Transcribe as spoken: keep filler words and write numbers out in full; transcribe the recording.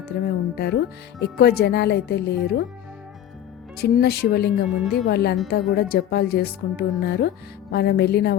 మాత్రమే ఉంటారు, ఎక్కువ జనాలు అయితే లేరు. చిన్న శివలింగం ఉంది. వాళ్ళంతా కూడా జపాలు చేసుకుంటూ ఉన్నారు. మనం వెళ్ళిన.